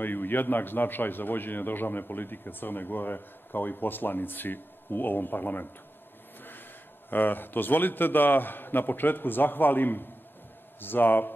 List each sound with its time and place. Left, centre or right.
0.0 s a man's voice: left
7.1 s a man's voice: left